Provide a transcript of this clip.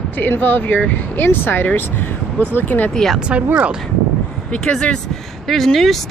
To involve your insiders with looking at the outside world, because there's new